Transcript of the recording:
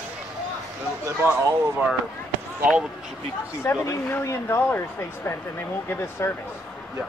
They bought all the Shafiq $70 million they spent, and they won't give us service. Yeah.